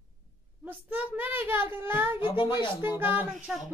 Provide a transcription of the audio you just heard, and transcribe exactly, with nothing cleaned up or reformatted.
Mıstık nereye geldin la? Yedin Abama geldim, abama. içtin karnın çatladı.